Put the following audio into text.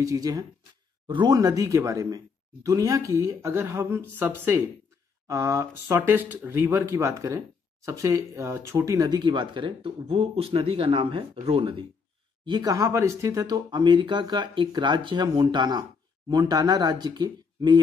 चीजें हैं। रो नदी के बारे में, दुनिया की अगर हम सबसे शॉर्टेस्ट रिवर की बात करें, सबसे छोटी नदी की बात करें, तो वो उस नदी का नाम है रो नदी। ये कहाँ पर स्थित है? तो अमेरिका का एक राज्य है मोंटाना, मोंटाना राज्य के में।